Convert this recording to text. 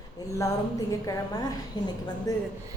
எல்லாரும் திங்கட்கிழமை இன்னைக்கு வந்து.